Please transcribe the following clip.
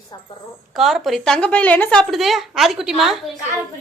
காரப்பொரி. தங்க பையில என்ன சாப்பிடுது ஆதிக்குட்டிமா?